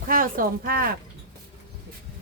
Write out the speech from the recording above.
ข้าวสองภาค